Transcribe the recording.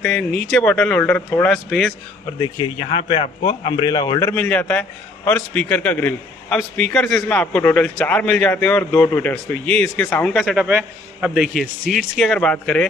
हैं। नीचे bottle holder, थोड़ा स्पेस, और देखिए यहाँ पे आपको अम्ब्रेला होल्डर मिल जाता है और स्पीकर का ग्रिल। अब स्पीकर्स इसमें आपको टोटल 4 मिल जाते हैं और 2 ट्विटर्स। तो ये इसके साउंड का सेटअप है। अब देखिए सीट्स की अगर बात करें।